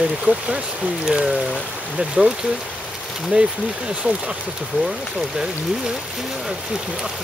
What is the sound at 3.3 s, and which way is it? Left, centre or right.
Speech, right.